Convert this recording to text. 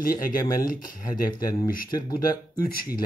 Egemenlik hedeflenmiştir. Bu da 3 ile.